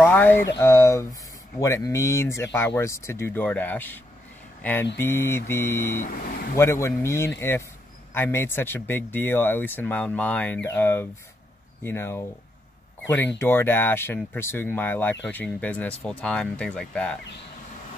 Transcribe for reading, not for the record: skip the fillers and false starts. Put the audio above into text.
Pride of what it means if I was to do DoorDash, and B, what it would mean if I made such a big deal, at least in my own mind, of, you know, quitting DoorDash and pursuing my life coaching business full time and things like that.